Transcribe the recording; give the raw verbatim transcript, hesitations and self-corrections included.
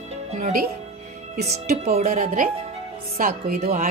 ನೋಡಿ, ಇಷ್ಟು ಪೌಡರ್ ಆದರೆ ಸಾಕು. ಇದು.